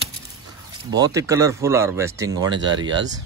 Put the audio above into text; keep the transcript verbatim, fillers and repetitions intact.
बहुत ही colourful harvesting होने जा रही है आज।